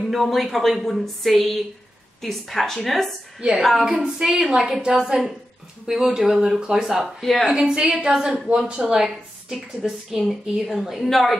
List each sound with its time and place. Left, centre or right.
0.0 s a woman's voice: centre
3.3 s a woman's voice: centre
7.2 s a woman's voice: centre
7.4 s a woman's voice: right; by 11.3 s centre